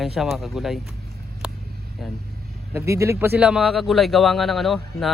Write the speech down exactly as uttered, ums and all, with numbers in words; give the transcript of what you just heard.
Ayan siya mga kagulay. Yan. Nagdidilig pa sila mga kagulay, gawa nga ng ano, na.